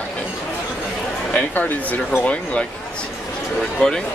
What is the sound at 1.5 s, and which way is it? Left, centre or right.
Speech, left.